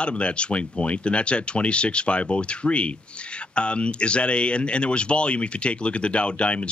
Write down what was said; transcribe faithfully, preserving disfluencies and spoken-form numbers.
Of that swing point, and that's at twenty-six five oh three. Um, is that a, and, and there was volume if you take a look at the Dow Diamonds.